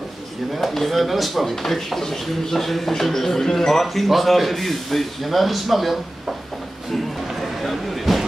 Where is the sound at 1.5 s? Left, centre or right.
Centre.